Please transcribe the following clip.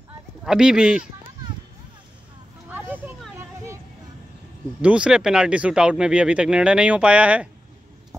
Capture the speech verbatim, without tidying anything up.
अभी भी दूसरे penalty shoot out में भी अभी तक निर्णय नहीं हो पाया है।